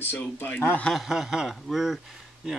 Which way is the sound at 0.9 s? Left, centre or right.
Centre.